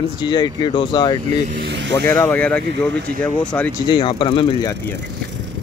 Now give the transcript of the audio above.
चीज़ें, इडली डोसा, इडली वगैरह वगैरह की जो भी चीज़ें, वो सारी चीज़ें यहाँ पर हमें मिल जाती है।